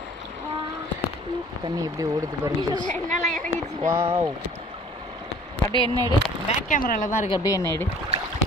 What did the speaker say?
தண்ணி எப்படி ஓடுது பாருங்க. வாவ். அப்படியே என்ன எடு, பேக் கேமரால தான் இருக்குது. அப்படியே என்ன எடு.